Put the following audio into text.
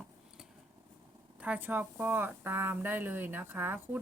ถ้าชอบก็ตามได้เลยนะคะคู่